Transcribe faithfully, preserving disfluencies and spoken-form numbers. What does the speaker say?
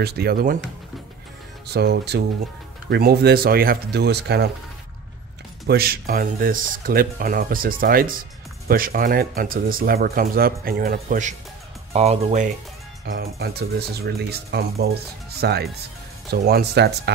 Here's the other one. So to remove this, all you have to do is kind of push on this clip on opposite sides, push on it until this lever comes up, and you're gonna push all the way um, until this is released on both sides. So once that's